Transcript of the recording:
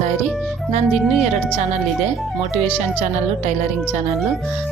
ಇರಿ. ನಂದು ಇನ್ನೂ ಎರಡು ಚಾನಲ್ ಇದೆ, motivation channel, tailoring channel.